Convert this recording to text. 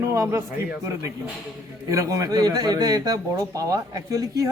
আমরা স্কিপ করে দেখি না, এরকম একটা তো এটা এটা এটা বড় পাওয়া। অ্যাকচুয়ালি কি।